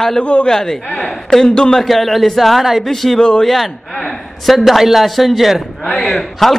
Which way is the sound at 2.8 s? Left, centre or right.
Centre.